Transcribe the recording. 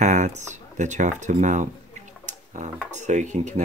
Pads that you have to mount so you can connect.